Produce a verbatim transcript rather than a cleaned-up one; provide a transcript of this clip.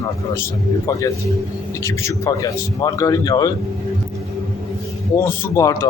Arkadaşlar. Bir paket, iki buçuk paket margarin yağı, on su bardağı.